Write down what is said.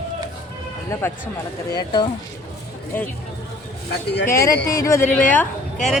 നല്ല പച്ച മലക്കറി കേട്ടോ. ക്യാരറ്റ് 20 രൂപയാ. ക്യാരറ്റ്.